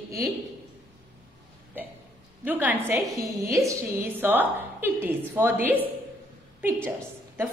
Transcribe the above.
It, then. You can't say he is, she is or it is for these pictures. The